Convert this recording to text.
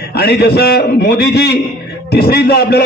आणि जसं मोदीजी तिसरीदा आपल्याला.